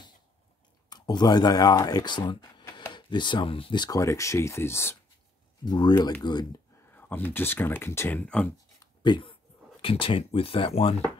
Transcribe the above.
Although they are excellent, this Kydex sheath is really good. I'm just going to be content with that one.